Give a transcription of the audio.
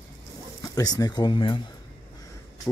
Esnek olmayan.